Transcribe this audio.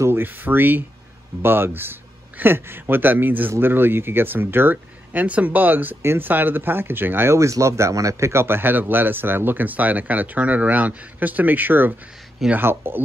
Absolutely free bugs. What that means is literally you could get some dirt and some bugs inside of the packaging. I always love that when I pick up a head of lettuce and I look inside and I kind of turn it around just to make sure of, you know, how